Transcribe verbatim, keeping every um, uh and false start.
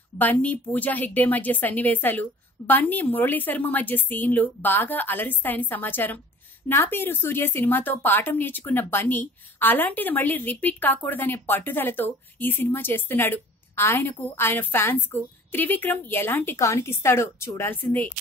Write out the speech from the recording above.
బన్నీ పూజా హెగ్డే మధ్య సన్నివేశాలు, బన్నీ మురళీ శర్మ మధ్య సీన్లు బాగా అలరిస్తాయని సమాచారం. నా పేరు సూర్య సినిమాతో పాఠం నేర్చుకున్న బన్నీ అలాంటిది మళ్లీ రిపీట్ కాకూడదనే పట్టుదలతో ఈ సినిమా చేస్తున్నాడు. ఆయనకు, ఆయన ఫ్యాన్స్ కు త్రివిక్రమ్ ఎలాంటి కానుకిస్తాడో చూడాల్సిందే.